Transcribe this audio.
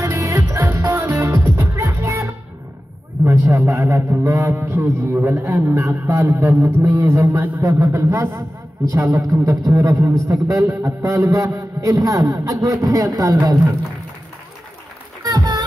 يبقى طالب. ما شاء الله على طلاب KG. والآن مع الطالبة المتميزة ومؤدبة بالفصل، إن شاء الله تكون دكتورة في المستقبل، الطالبة إلهام. أقوى تحية الطالبة إلهام.